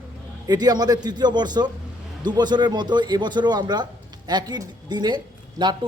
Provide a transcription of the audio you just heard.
এটি আমাদের তৃতীয় বর্ষ। 2 বছরের মতো এবছরও আমরা একই দিনে নাট্য।